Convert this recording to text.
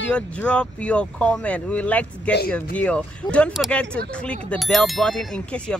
Drop your comment. We like to get your view. Don't forget to click the bell button in case you have